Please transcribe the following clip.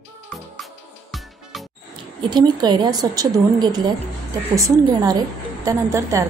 इथे मी कैऱ्या स्वच्छ धुवून घेतल्यात, त्या पुसून घेणार आहे, त्यानंतर तयार.